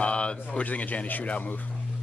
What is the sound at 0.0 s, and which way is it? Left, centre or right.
Speech, left.